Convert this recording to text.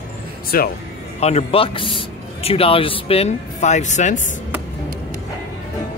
So, 100 bucks, $2 a spin, 5 cents.